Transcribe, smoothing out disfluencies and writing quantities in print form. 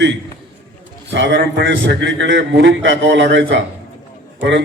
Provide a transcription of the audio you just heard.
साधारणपणे सगळीकडे मुरुम टाकावा लागायचा, परंतु.